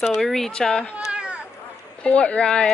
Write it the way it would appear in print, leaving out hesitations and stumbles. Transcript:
So we reach Port Royal.